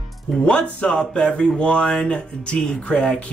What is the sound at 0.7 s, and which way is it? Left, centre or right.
A man's voice, left.